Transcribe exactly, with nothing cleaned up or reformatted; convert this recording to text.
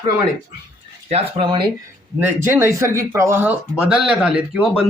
प्रमाणे त्याचप्रमाणे न जे नैसर्गिक प्रवाह बदलण्यात आलेत किंवा बंद.